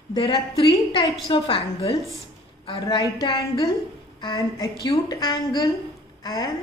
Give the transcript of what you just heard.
There are three types of angles: a right angle, an acute angle and